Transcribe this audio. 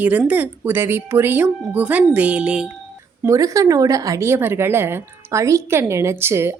இருந்து உதவி புரியும் குகன் வேலே. முருகனோட அடியவர்களை அழிக்க நினைச்சு.